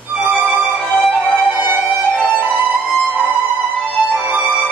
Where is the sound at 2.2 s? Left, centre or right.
Right.